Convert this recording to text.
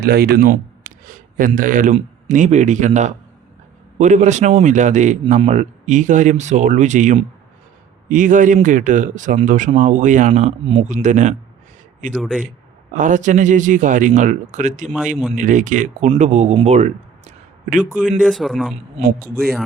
ായിരുന്നു. എന്തായാലും നീ പേടിക്കണ്ട, ഒരു പ്രശ്നവുമില്ലാതെ നമ്മൾ ഈ കാര്യം സോൾവ് ചെയ്യും. ഈ കാര്യം കേട്ട് സന്തോഷമാവുകയാണ് മുകുന്ദന്. ഇതോടെ അർച്ചന ചേച്ചി കാര്യങ്ങൾ കൃത്യമായി മുന്നിലേക്ക് കൊണ്ടുപോകുമ്പോൾ രുക്കുവിന്റെ സ്വർണം മുക്കുകയാണ്.